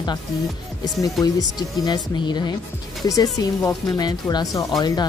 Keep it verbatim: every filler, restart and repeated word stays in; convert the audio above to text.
ताकि इसमें कोई भी स्टिकीनेस नहीं रहे। फिर से सेम वॉक में मैंने थोड़ा सा ऑयल डाला।